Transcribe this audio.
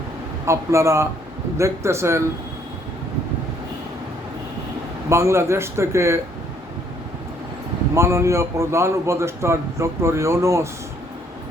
আপনারা দেখতেছেন বাংলাদেশ থেকে মাননীয় প্রধান উপদেষ্টা ডক্টর ইউনূস।